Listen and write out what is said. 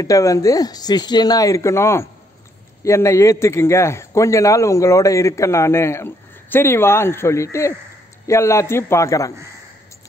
கிட்ட வந்து சிஷ்யனாக இருக்கணும், என்னை ஏற்றுக்குங்க, கொஞ்ச நாள் உங்களோட இருக்க நான், சரி வான்னு சொல்லிட்டு எல்லாத்தையும் பார்க்குறாங்க.